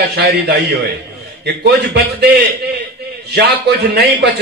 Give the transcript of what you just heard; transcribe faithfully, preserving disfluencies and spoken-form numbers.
शायरी दा ही होए कि कुछ बचदे या कुछ नहीं बचदे।